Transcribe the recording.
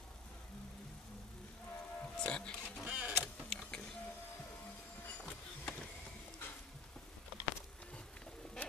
Okay.